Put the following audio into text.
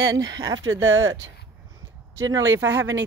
And after that, generally if I have any